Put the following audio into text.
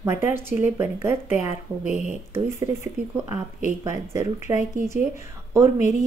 मटर चीले बनकर तैयार हो गए हैं। तो इस रेसिपी को आप एक बार ज़रूर ट्राई कीजिए और मेरी।